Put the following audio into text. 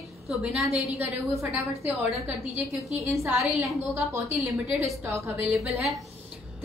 तो बिना देरी करे हुए फटाफट से ऑर्डर कर दीजिए, क्योंकि इन सारे लहंगों का बहुत ही limited stock available है।